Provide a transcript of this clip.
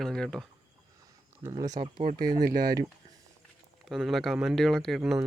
കേട്ടോ. നമ്മൾ സപ്പോർട്ട് ചെയ്യുന്നില്ല ആരും. അപ്പോൾ നിങ്ങളെ കമൻറ്റുകളൊക്കെ ഇടണം.